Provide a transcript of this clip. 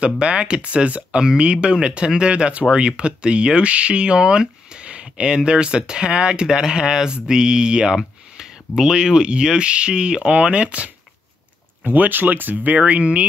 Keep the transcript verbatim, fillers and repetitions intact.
The back, it says Amiibo Nintendo. That's where you put the Yoshi on. And there's a tag that has the um, blue Yoshi on it, which looks very neat.